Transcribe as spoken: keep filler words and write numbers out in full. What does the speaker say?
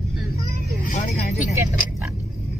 पानी खाएं। ठीक है।